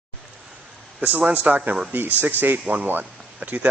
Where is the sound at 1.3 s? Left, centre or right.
Right.